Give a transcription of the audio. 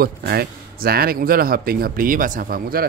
Đấy, giá thì cũng rất là hợp tình hợp lý và sản phẩm cũng rất là.